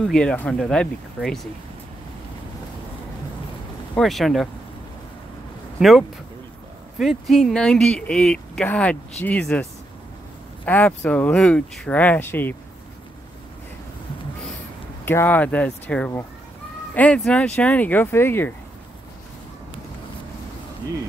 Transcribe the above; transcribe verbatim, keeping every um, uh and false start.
Get a hundo, that'd be crazy. Or a shundo. Nope. fifteen ninety-eight. God, Jesus. Absolute trash heap. God, that is terrible. And it's not shiny, go figure. Yeah.